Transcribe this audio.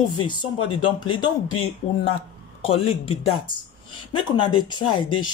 Movie somebody don play, don be una colleague be that. Make una dey try dey.